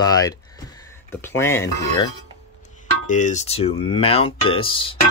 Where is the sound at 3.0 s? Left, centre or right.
Left.